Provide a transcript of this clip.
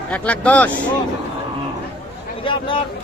1 লাখ 10। এটা আপনার।